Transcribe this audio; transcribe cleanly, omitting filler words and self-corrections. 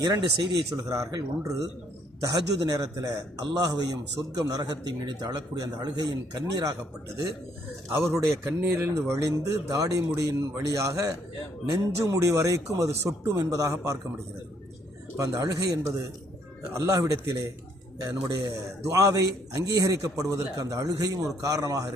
இரண்டு செய்தியை சொல்கிறார்கள். ஒன்று, தஹஜ்ஜுத் நேரத்தில் அல்லாஹுவையும் சொர்க்கம் நரகத்தையும் நினைத்து அழக்கூடிய அந்த அழுகையின் கண்ணீராகப்பட்டது அவர்களுடைய கண்ணீரிலிருந்து வழிந்து தாடி முடியின் வழியாக நெஞ்சு முடி வரைக்கும் அது சொட்டும் என்பதாக பார்க்க முடிகிறது. இப்போ அந்த அழுகை என்பது அல்லாஹ்விடத்திலே நம்முடைய துஆவை அங்கீகரிக்கப்படுவதற்கு அந்த அழுகையும் ஒரு காரணமாக.